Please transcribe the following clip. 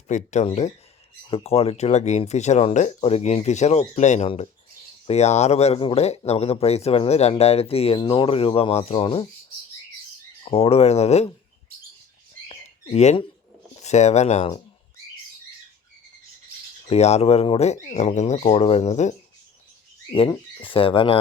Split ഉണ്ട്, ഒരു ക്വാളിറ്റിയുള്ള ഗ്രീൻ ഫിഷറുണ്ട്, ഒരു green Fisher opaline ഉണ്ട്. അപ്പോൾ ഈ 6 പേർക്കും കൂടെ നമുക്കിന്ന് പ്രൈസ് വരുന്നത് 2800 രൂപ മാത്രമാണ്. കോഡ് വരുന്നത് N7 ആണ്. അപ്പോൾ ഈ 6 പേരും കൂടി നമുക്കിന്ന് കോഡ് വരുന്നത് N7 ആണ്.